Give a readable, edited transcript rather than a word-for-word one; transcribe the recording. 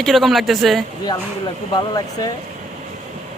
কিরকম লাগতেছে? জি আলহামদুলিল্লাহ, খুব ভালো লাগছে।